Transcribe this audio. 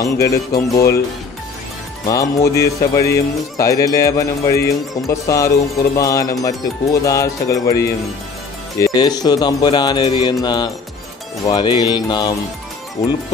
പങ്കെടുക്കുമ്പോൾ മാമോദീസ വഴിയും സ്ഥൈര്യലേപനം വഴിയും കുമ്പസാരവും കുർബാനം മറ്റ് കൂദാശകൾ വഴിയും യേശു തമ്പുരാനെറിയുന്ന വലയിൽ നാം.